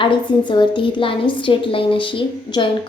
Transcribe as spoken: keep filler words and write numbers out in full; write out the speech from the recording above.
अडीच इंचवरती घेतला आणि स्ट्रेट लाईन अशी जॉईन.